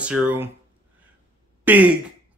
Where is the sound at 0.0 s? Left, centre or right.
Centre.